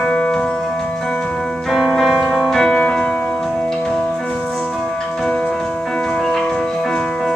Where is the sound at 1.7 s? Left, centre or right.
Centre.